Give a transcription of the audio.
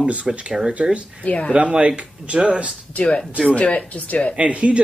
To switch characters. Yeah. That I'm like, just do it. Do it. Do it. Just do it. And he